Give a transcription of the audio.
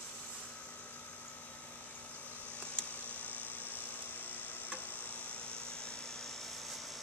(no speech)